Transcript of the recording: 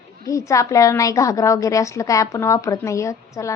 घ्यायचं आपल्याला नाही, घागरा वगैरे असलं काय आपण वापरत नाही. चला.